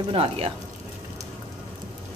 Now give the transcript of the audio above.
बना लिया।